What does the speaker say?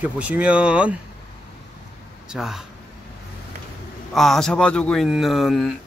이렇게 보시면 자, 잡아주고 있는.